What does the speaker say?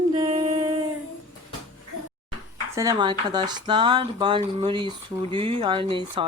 Selam arkadaşlar. Ben Mori Sulu, her neyse.